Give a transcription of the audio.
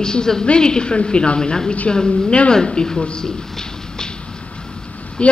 This is a very different phenomena which you have never before seen. You